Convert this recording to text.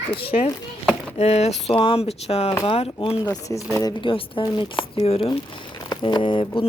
Chef soğan bıçağı var. Onu da sizlere bir göstermek istiyorum.